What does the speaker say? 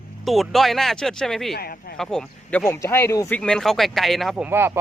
ตูดด้อยหน้าเชิดใช่ไหมพี่ ใช่ครับใช่ ครับผมเดี๋ยวผมจะให้ดู figment เขาไกลๆนะครับผมว่า